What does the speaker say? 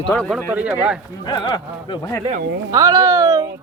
થોડું ઘણું તો રહીએ ભાઈ. ભાઈ લે. હાલો.